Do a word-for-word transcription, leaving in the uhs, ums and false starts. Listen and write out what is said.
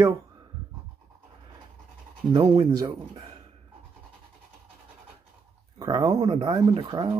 Go. No win zone. Crown, a diamond, a crown.